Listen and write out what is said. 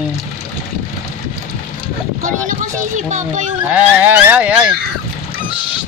Kanina kasi si Papa yung Ay, ay, ay, ay.